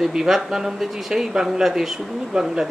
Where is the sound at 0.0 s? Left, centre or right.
Centre.